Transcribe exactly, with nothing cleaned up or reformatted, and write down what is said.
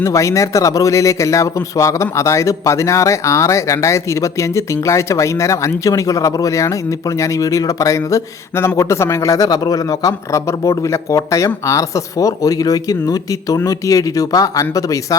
ഇന്ന് വൈകുന്നേരത്തെ റബ്ബർ വിലയിലേക്ക് എല്ലാവർക്കും സ്വാഗതം. അതായത് പതിനാറ് ആറ് രണ്ടായിരത്തി ഇരുപത്തിയഞ്ച് തിങ്കളാഴ്ച വൈകുന്നേരം അഞ്ച് മണിക്കുള്ള റബ്ബർ വിലയാണ് ഇന്നിപ്പോൾ ഞാൻ ഈ വീഡിയോയിലൂടെ പറയുന്നത്. എന്നാൽ നമുക്ക് ഒട്ടും സമയം കളയാതെ റബ്ബർ വില നോക്കാം. റബ്ബർ ബോർഡ് വില Kottayam R S S four ഒരു കിലോയ്ക്ക് നൂറ്റി തൊണ്ണൂറ്റിയേഴ് രൂപ അൻപത് പൈസ.